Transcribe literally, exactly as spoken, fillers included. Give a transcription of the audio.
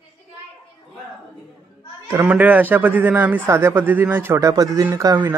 तर मंडळी, अशा पद्धतीनं आम्ही साध्या पद्धतीनं, छोट्या पद्धतीने का होईना.